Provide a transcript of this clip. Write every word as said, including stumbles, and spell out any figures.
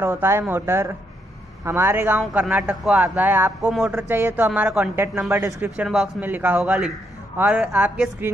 होता है मोटर। हमारे गांव कर्नाटक को आता है। आपको मोटर चाहिए तो हमारा contact number description box में लिखा होगा, लिख और आपके स्क्रीन।